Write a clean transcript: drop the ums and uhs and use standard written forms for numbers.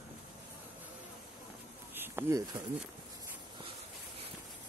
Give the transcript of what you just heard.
喜悦城。